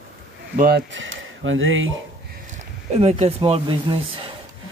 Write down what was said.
But one day we make a small business.